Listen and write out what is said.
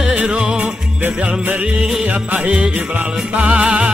Desde Almería hasta Gibraltar.